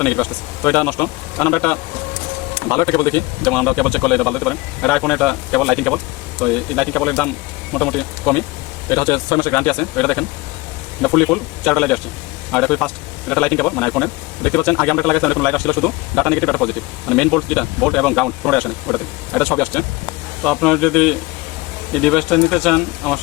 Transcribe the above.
Negative আসতেছে। তো এটা নষ্ট। কারণ আমরা একটা ভালো একটা কেবল দেখি, যেমন আমরা কেবল চেক করলে এটা ভালো হতে পারে। এটা আইফোনের একটা কেবল, লাইটিং কেবল। তো এই লাইটিং কেবলের দাম মোটামুটি কমই। এটা হচ্ছে 6 মাসের গ্যারান্টি আছে। তো এটা দেখেন, এটা ফুললি ফুল, চারটা লাইট আসছে। আর এটা খুবই ফাস্ট। এটা একটা লাইটিং কেবল, মানে আইফোনের। দেখতে পাচ্ছেন, আগে আমরা একটা লাগাইছিলাম, কোনো লাইট আসছিল শুধু data negative, data positive, মানে মেন বোল্ট যেটা, বোল্ট এবং গ্রাউন্ড কোনোটাই আসেনি ওটাতে। এটা সবই আসছে। তো আপনারা যদি এই ডিভাইসটা নিতে চান, আমার।